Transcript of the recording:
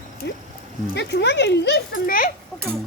응? 내 주머니에 이게 있었네?